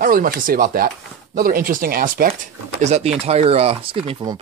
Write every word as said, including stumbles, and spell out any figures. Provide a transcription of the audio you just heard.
Not really much to say about that. Another interesting aspect is that the entire, uh, excuse me for